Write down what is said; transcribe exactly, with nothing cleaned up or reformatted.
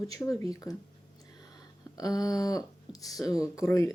Чоловіка. Король.